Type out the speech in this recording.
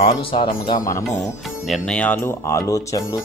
అనుసారముగా మనము నిర్ణయాలు, ఆలోచనలు.